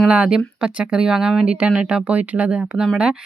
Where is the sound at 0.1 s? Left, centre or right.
Centre.